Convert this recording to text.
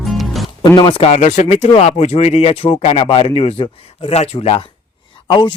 નમસ્કાર દર્શક મિત્રો, આપ જોઈ રહ્યા છો કાનાબાર ન્યૂઝ રાજુલા. આવો.